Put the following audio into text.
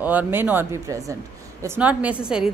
Or may not be present. It's not necessary.